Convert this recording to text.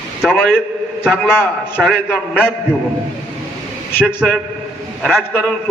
त्यामुळे एक चांगला शाळेचा मॅप घेऊन शेख साहेब राजकारण.